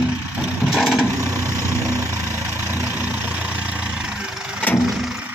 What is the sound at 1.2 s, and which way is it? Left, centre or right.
Vehicle, right.